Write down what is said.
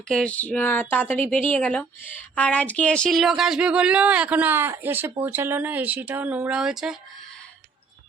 তাড়াতাড়ি বেরিয়ে গেল। আর আজকে এসির লোক আসবে বললো, এখনও এসে পৌঁছালো না, এসিটাও নোংরা হয়েছে।